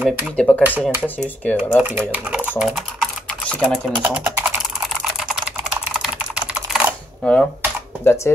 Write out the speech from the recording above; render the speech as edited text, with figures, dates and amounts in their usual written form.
Mais puis, il n'était pas cassé, rien de ça, c'est juste que voilà, puis regardez le son. Je sais qu'il y en a qui aiment le son. Voilà, that's it.